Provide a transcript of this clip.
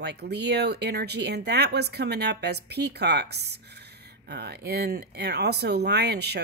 Like Leo energy, and that was coming up as peacocks and also lion.